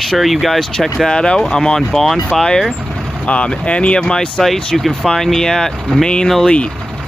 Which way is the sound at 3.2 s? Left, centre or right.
Left.